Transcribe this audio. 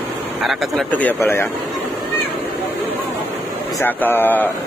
Arah ke Ciledug ya bolo ya. Bisa ke